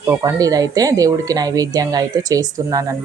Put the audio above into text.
పోకండి. ఇదైతే దేవుడికి నైవేద్యంగా అయితే చేస్తున్నాను.